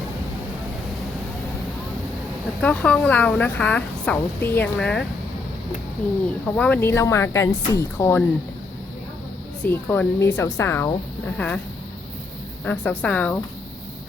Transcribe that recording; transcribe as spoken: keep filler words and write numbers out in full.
แล้วก็ห้องเรานะคะสองเตียงนะ นี่เพราะว่าวันนี้เรามากันสี่คน สี่คนมีสาวๆนะคะ อ่ะสาวๆ